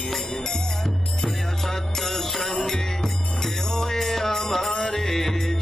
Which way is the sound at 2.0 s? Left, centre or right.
Centre.